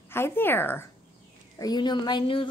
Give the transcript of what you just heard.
Hi there. Are you my new